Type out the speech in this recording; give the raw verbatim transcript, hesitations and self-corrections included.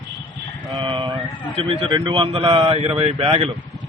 ఆ, ఇంచుమించు రెండు వందల ఇరవై బ్యాగులు.